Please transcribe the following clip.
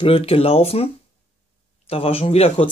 Blöd gelaufen. Da war schon wieder kurz.